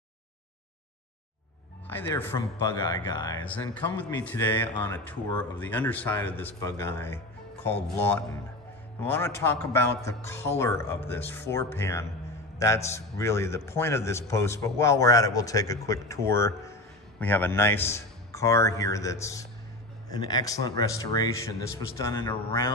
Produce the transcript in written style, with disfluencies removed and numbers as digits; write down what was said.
Hi there from Bugeye Guys, and come with me today on a tour of the underside of this Bugeye called Lawton. I want to talk about the color of this floor pan. That's really the point of this post, but while we're at it, we'll take a quick tour. We have a nice car here that's an excellent restoration. This was done in around